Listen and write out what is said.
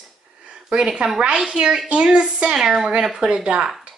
We're going to come right here in the center and we're going to put a dot.